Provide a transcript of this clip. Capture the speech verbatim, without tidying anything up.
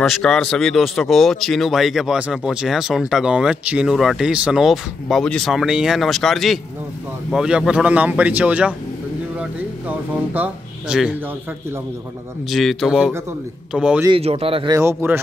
नमस्कार सभी दोस्तों को, चीनू भाई के पास में पहुंचे हैं सोंटा गांव में। चीनू राठी सनोफ बाबूजी सामने ही है। नमस्कार जी। नमस्कार बाबूजी, आपका थोड़ा नाम परिचय हो जा। संजीव राठी, गांव सोंटा, जी। तहसील जानसठ, जिला मुजफ्फरनगर। जी तो बाबू तो बाबूजी जोटा रख रहे हो पूरा।